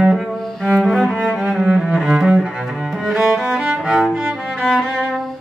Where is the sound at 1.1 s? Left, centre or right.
Centre.